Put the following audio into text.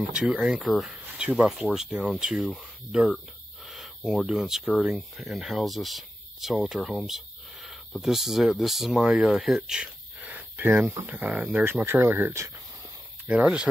To anchor 2x4s down to dirt when we're doing skirting and houses, solitaire homes. But this is it. This is my hitch pin, and there's my trailer hitch. And I just